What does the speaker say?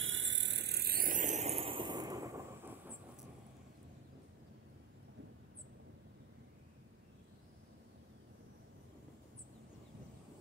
(no speech)